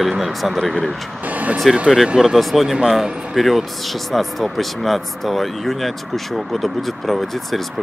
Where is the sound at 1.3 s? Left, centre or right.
Right.